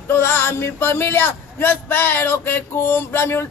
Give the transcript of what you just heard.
Toda mi familia, yo espero que cumpla mi último.